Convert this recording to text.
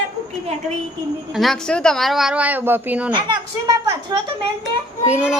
Cookie નીકળી ટીંડી. નકશું, તમારો વારો આવ્યો બપીનો. આ નકશુમાં પથરો તો મેલ દે. પીનો.